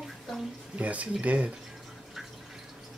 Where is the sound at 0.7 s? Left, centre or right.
Right.